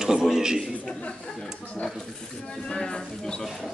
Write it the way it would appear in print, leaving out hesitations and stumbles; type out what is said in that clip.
Voyager.